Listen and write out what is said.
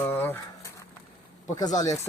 Показали, як.